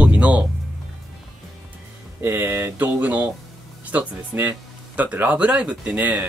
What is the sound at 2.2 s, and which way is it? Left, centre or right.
Speech, right.